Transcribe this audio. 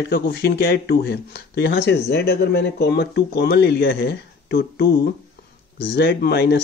का कोफिशिएंट क्या है, 2 है। तो यहाँ से z अगर मैंने 2 कॉमन ले लिया है तो 2z -